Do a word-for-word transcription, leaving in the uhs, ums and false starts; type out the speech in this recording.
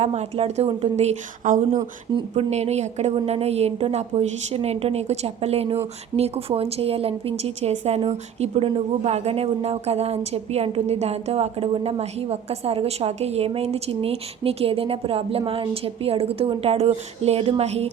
మాట్లాడుతూ ఉంటుంది. అవును, ఇప్పుడు నేను ఎక్కడ ఉన్నానో ఏంటో, నా పొజిషన్ ఏంటో నీకు చెప్పలేను. నీకు ఫోన్ చేయాలనిపించి చేశాను. ఇప్పుడు నువ్వు బాగానే ఉన్నావు కదా అని చెప్పి అంటుంది. దాంతో అక్కడ ఉన్న మహి ఒక్కసారిగా షాక్, ఏమైంది చిన్ని, నీకు ఏదైనా ప్రాబ్లమా అని చెప్పి అడుగుతూ ఉంటాడు. లేదు మహి.